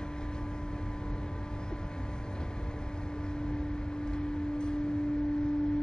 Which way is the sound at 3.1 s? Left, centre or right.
Left.